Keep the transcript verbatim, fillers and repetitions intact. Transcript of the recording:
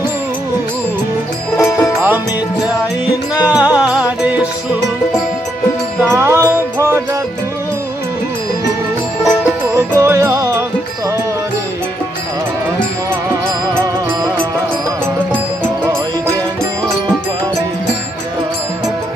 আমি চাই না রে সুখ, দাও ভরা দুঃখ, ওগো অন্তরে আমার হয় যেন বারে।